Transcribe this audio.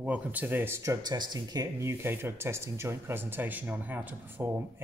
Welcome to this drug testing kit and UK drug testing joint presentation on how to perform